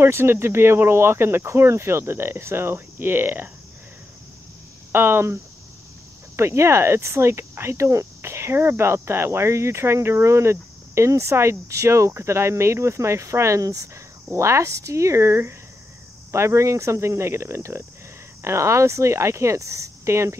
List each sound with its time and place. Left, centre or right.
0.0 s speech: right
4.9 s speech: right